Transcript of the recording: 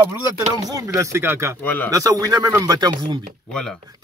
Bu luza tala mvumbi nasekaka. Voilà. Nasa wina même mbata mvumbi. Voilà.